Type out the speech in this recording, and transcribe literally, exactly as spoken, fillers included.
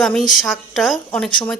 আমি শাকটা অনেক সময়।